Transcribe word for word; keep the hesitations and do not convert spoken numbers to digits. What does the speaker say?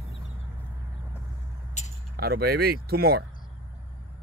Auto baby, two more.